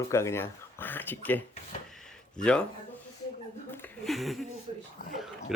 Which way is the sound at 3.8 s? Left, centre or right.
Centre.